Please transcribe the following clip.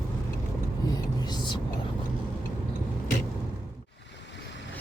Є місце парку.